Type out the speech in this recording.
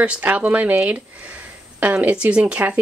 First album I made. It's using Kathy